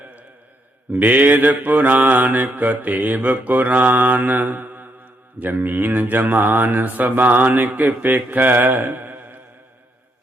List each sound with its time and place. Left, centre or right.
0.9 s mantra: right